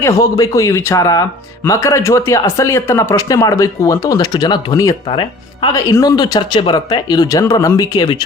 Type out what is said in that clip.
ಹೋಗಬೇಕು ಈ ವಿಚಾರ, ಮಕರ ಜ್ಯೋತಿಯ ಅಸಲಿಯತ್ತನ್ನ ಪ್ರಶ್ನೆ ಮಾಡಬೇಕು ಅಂತ ಒಂದಷ್ಟು ಜನ ಧ್ವನಿ ಎತ್ತಾರೆ. ಆಗ ಇನ್ನೊಂದು ಚರ್ಚೆ ಬರುತ್ತೆ, ಇದು ಜನರ ನಂಬಿಕೆಯ ವಿಚಾರ.